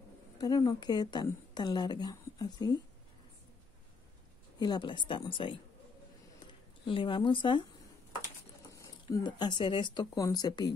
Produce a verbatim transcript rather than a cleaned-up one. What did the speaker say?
Pero no quede tan, tan larga, así. Y la aplastamos ahí. Le vamos a hacer esto con cepillo.